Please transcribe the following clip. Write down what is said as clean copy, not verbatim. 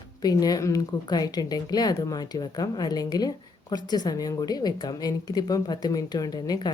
പിന്നെ കുക്കായിട്ടുണ്ടെങ്കിൽ അത് മാറ്റി വെക്കാം, അല്ലെങ്കിൽ കുറച്ച് സമയം കൂടി വെക്കാം. എനിക്കിതിപ്പം 10 മിനിറ്റ് കൊണ്ട് തന്നെ.